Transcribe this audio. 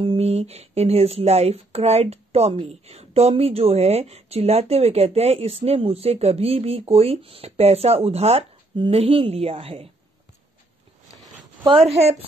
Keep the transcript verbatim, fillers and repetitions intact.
Me in his life, cried Tommy. Tommy जो है चिल्लाते हुए कहते हैं, इसने मुझसे कभी भी कोई पैसा उधार नहीं लिया है। परहैप्स।